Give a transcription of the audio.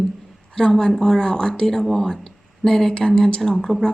รางวัล All Round Artist Award ในรายการงานฉลองครบรอบ